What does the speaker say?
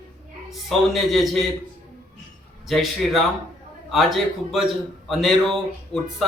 સૌને જે છે જય શ્રી રામ. આજે ખૂબ જ અનેરો ઉત્સાહ.